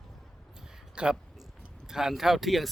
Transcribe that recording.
ครับ ทานข้าวเที่ยง